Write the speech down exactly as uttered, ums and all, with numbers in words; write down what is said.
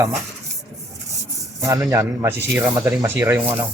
Tama. Ang ano niyan, masisira, madaling masira yung ano.